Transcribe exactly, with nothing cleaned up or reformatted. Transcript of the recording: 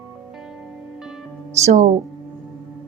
So,